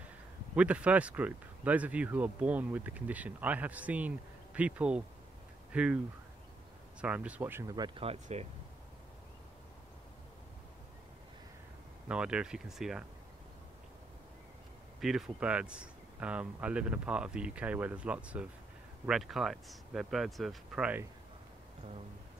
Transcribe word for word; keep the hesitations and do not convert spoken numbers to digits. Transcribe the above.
With the first group, those of you who are born with the condition, I have seen people who, sorry, I'm just watching the red kites here. No idea if you can see that. Beautiful birds. Um, I live in a part of the U K where there's lots of red kites. They're birds of prey. Um,